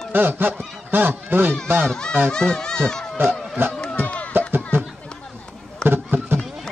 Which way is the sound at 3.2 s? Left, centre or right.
Right.